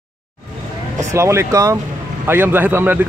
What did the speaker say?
Assalamu alaikum. I am Zahid.